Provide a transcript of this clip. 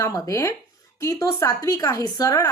मध्ये की तो सात्विक आहे, सरळ.